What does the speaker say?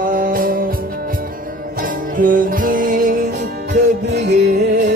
Could be the biggest.